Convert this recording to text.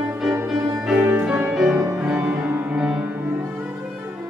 (no speech)